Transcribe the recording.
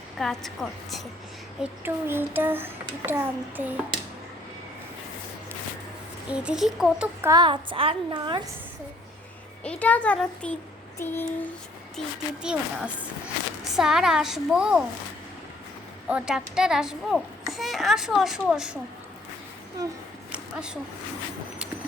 কাজ করছে। একটু এটা এটা আনতে। এদিকে কত কাজ। আর নার্স, এটা যেন তৃতীয় নার্স। স্যার আসবো? ও ডাক্তার আসবো? হ্যাঁ, আসো আসো আসো, আসো।